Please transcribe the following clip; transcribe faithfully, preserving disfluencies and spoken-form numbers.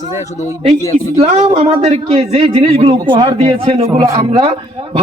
এই ইসলাম আমাদেরকে যে জিনিসগুলো উপহার দিয়েছেন, ওগুলো আমরা।